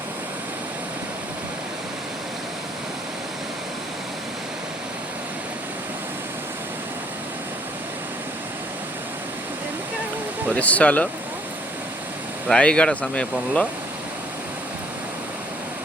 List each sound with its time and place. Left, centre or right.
10.5 s speech: centre
12.5 s speech: centre